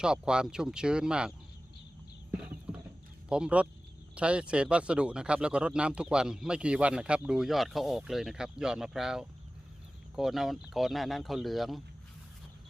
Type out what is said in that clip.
ชอบความชุ่มชื้นมาก ผมรดใช้เศษวัสดุนะครับ แล้วก็รดน้ำทุกวันไม่กี่วันนะครับ ดูยอดเขาออกเลยนะครับ ยอดมะพร้าว ก่อนหน้านั้นเขาเหลือง